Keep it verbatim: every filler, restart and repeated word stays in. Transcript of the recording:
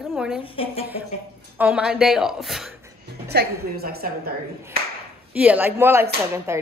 In the morning on my day off. Technically, it was like seven thirty. Yeah, like more like seven thirty.